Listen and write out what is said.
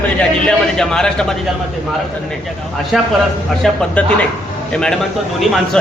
ज्या जिल्ह्यामध्ये, ज्या महाराष्ट्रामध्ये जन्माचे महाराष्ट्राने अशा पद्धतीने हे मॅडमांचं दोन्ही माणसं.